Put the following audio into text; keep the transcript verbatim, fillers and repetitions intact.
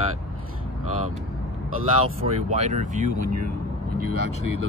That um, allow for a wider view when you when you actually look.